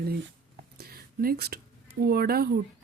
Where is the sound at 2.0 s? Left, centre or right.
Right.